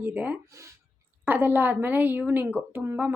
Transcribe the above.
ಇದೆ. ಅದೆಲ್ಲ ಆದಮೇಲೆ ಈವ್ನಿಂಗು ತುಂಬ.